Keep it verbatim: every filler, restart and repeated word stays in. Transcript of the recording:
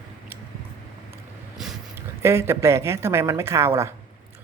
เอ๊ะแต่แปลกแฮะทำไมมันไม่คาวล่ะ